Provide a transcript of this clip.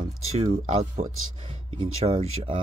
Two outputs. You can charge.